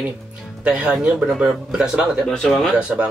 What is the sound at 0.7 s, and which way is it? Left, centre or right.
Speech, right.